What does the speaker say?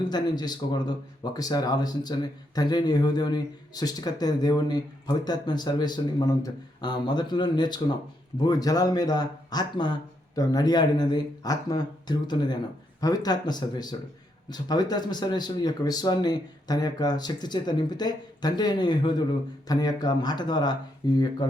ధన్యం చేసుకోకూడదు? ఒక్కసారి ఆలోచించండి. తండ్రి అయిన యెహోవా దేవుని, సృష్టికర్త అయిన దేవుణ్ణి, పవిత్రాత్మ సర్వేశ్వరుని మనం మొదట్లో నేర్చుకున్నాం. జలాల మీద ఆత్మ నడియాడినది, ఆత్మ తిరుగుతున్నది అన్నాం. పవిత్రాత్మ సర్వేశ్వరుడు. సో పవిత్రాత్మ సర్వేశ్వరుడు యొక్క విశ్వాన్ని తన యొక్క శక్తి చేత నింపితే, తండ్రి అయిన యెహోవాడు తన యొక్క మాట ద్వారా ఈ యొక్క